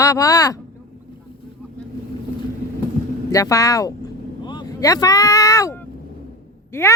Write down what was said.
พอ อย่าฟ้าว อย่าฟ้าว เดี๋ย